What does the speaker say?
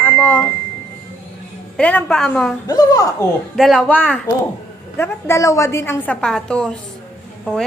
Paa mo? Ilan ang paa mo? Dalawa, oh. Dalawa. Oh. Dapat dalawa din ang sapatos. Oh,